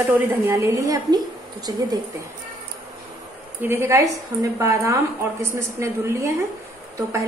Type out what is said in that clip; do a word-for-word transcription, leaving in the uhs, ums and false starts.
कटोरी धनिया ले ली है अपनी। तो चलिए देखते हैं। ये देखिए गाइस, हमने बादाम और किशमिश अपने धुल लिए हैं। तो पहले।